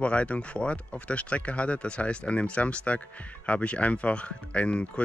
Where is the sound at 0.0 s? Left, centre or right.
Left.